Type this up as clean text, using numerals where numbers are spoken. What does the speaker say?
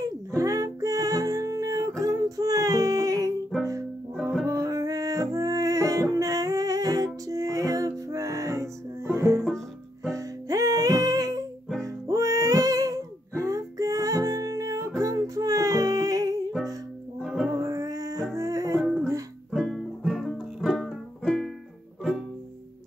I've got a new complaint. Forever in debt to your priceless. Hey, wait, I've got a new complaint. Forever in debt.